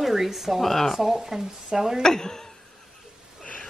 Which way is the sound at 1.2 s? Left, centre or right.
Centre.